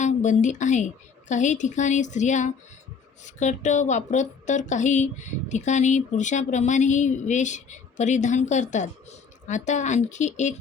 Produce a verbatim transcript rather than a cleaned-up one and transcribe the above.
बंदी आहे. काही ठिकाणी स्त्रिया स्कर्ट वापरतात तर काही ठिकाणी पुरुषांप्रमाणेही वेष परिधान करतात. आता आणखी एक.